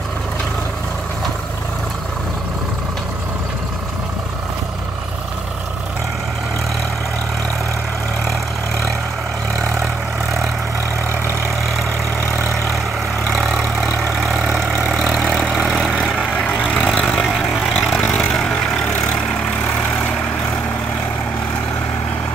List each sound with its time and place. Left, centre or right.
13.6 s vehicle: centre
16.8 s vehicle: left
17.3 s vehicle: centre